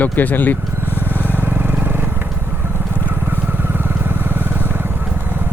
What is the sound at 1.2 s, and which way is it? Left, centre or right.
Vehicle, right.